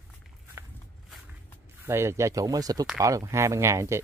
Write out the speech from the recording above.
Đây là gia chủ mới xịt thuốc cỏ được 2-3 ngày anh chị.